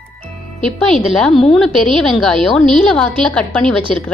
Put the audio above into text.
இப்போ இதில் 3 பெரிய வெங்காயம் நீல வாக்கில் கட் பண்ணி வச்சுருக்கிறேன்.